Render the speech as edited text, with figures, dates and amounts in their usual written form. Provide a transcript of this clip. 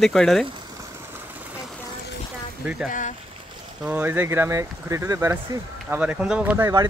কয়টা রে? দুইটা। তো এই যে গ্রামে ঘুরে টুরে বেড়াচ্ছি, আবার এখন যাবো কোথায়? বাড়ি।